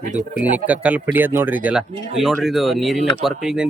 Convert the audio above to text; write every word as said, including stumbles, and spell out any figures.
ಇದು ನಿಕ್ಕ ಕಲ್ ಪಡಿಯೋದ್ ನೋಡ್ರಿ ಇದೆಲ್ಲ. ಇಲ್ಲಿ ನೋಡ್ರಿ, ಇದು ನೀರಿನ ಕೊರಕಲಿಂದ.